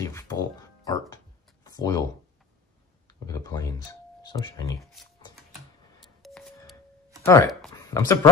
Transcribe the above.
Full art foil. Look at the planes. So shiny. All right. I'm surprised.